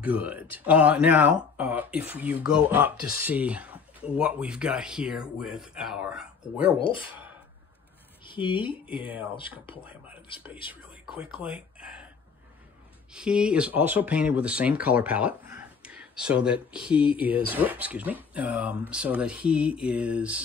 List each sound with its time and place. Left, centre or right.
0.0 s speech: centre
7.1 s a sound: centre
8.2 s speech: centre
9.8 s speech: centre
13.1 s speech: centre
16.9 s speech: centre
17.2 s speech: centre